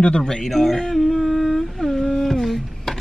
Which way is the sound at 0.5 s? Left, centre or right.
Centre.